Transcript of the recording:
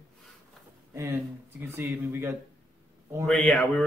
And you can see, I mean, we got orange. We were